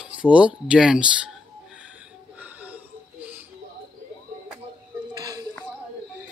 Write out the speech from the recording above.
For gents.